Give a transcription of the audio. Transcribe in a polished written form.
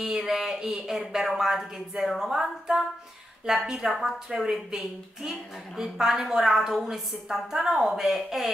Nere e erbe aromatiche 0,90, la birra 4,20 euro, il pane morato 1,79 e